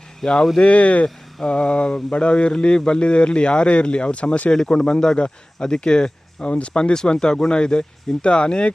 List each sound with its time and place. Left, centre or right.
0.2 s speech: centre
0.6 s speech: left
1.0 s speech: centre